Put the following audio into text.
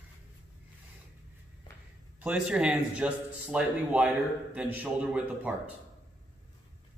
Place your hands just slightly wider than shoulder width apart.